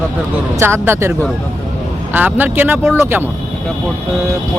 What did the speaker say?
চার দাঁতের গরু। আপনার কেনা পড়লো কেমন? এটা পড়ছে।